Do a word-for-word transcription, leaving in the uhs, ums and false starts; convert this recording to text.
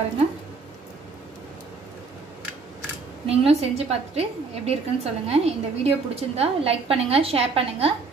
பாருங்க, நீங்களும் செஞ்சு பார்த்துட்டு எப்படி இருக்குன்னு சொல்லுங்கள். இந்த வீடியோ பிடிச்சிருந்தா லைக் பண்ணுங்கள், ஷேர் பண்ணுங்கள்.